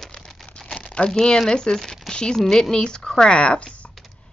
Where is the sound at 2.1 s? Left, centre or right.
Centre.